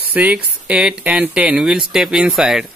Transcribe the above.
6, 8 and 10 will step inside.